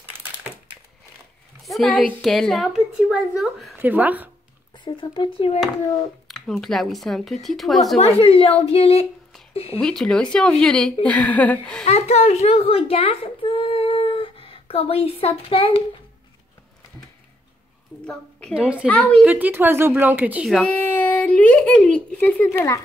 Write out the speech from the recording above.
C'est lequel? C'est un petit oiseau. Fais voir. C'est un petit oiseau. Donc là, oui, c'est un petit oiseau. Moi, je l'ai en violet. Oui, tu l'as aussi en violet. Attends, je regarde comment il s'appelle. Donc c'est le petit oiseau blanc que tu as. Lui et lui, c'est ces deux-là.